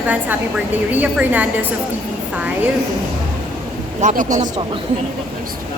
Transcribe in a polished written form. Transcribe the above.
Advance happy birthday, Ria Fernandez of TV5. Lapit na lang po.